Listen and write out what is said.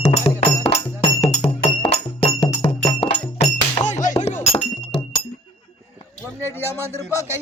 பொம்னாட்டி ஏமாந்துருப்பா, கை.